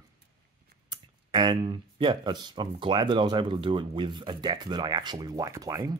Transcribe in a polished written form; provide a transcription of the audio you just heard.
And yeah, I'm glad that I was able to do it with a deck that I actually like playing.